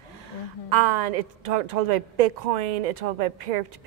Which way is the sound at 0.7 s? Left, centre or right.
Right.